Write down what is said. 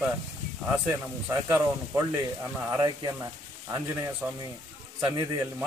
ಆಸೆ ನಮ್ಗೆ ಸಹಕಾರವನ್ನು ಕೊಡಲಿ ಅನ್ನೋ ಆರೈಕೆಯನ್ನು ಆಂಜನೇಯ ಸ್ವಾಮಿ ಸನ್ನಿಧಿಯಲ್ಲಿ.